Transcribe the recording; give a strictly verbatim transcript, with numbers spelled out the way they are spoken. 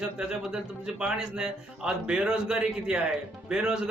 त्याच्याबद्दल तुमची पाहणीच नाही. आज बेरोजगारी किती आहे, बेरोजगारी.